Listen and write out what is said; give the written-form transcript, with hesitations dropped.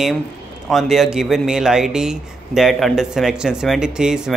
On their given mail ID that under section 73,